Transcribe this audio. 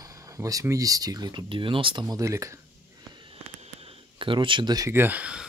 80 или тут 90 моделек. Короче, дофига.